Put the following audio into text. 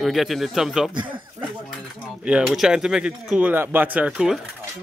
We're getting the thumbs up. Yeah, we're trying to make it cool that bats are cool.